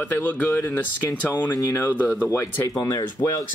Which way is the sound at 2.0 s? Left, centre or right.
Centre.